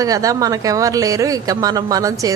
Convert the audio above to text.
కదా, మనకెవరు లేరు, ఇక మనం మనం.